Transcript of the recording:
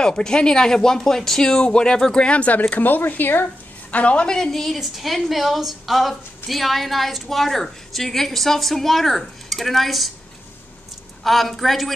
So pretending I have 1.2 whatever grams, I'm going to come over here, and all I'm going to need is 10 mils of deionized water. So you get yourself some water. Get a nice graduated.